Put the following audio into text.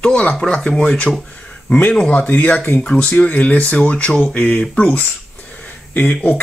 Todas las pruebas que hemos hecho, menos batería que inclusive el S8 Plus. Ok.